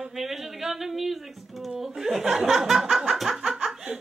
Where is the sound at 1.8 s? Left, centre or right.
Centre.